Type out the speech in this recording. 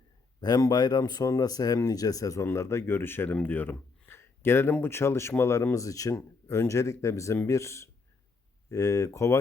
Hem bayram sonrası hem nice sezonlarda görüşelim diyorum. Gelelim bu çalışmalarımız için. Öncelikle bizim bir kova.